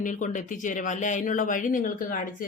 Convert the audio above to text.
മുന്നിൽ കൊണ്ട് എത്തിച്ചു തരും, അല്ലെ അതിനുള്ള വഴി നിങ്ങൾക്ക് കാണിച്ചു.